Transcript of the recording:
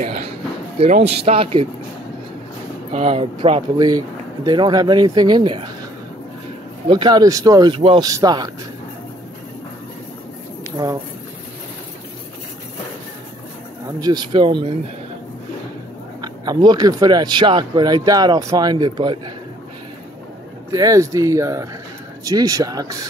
They don't stock it properly. They don't have anything in there. Look how this store is well stocked. Well, I'm just filming. I'm looking for that shock, but I doubt I'll find it. But there's the G-Shocks.